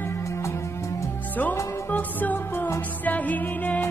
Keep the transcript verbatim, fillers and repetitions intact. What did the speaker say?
소복소복 쌓이네.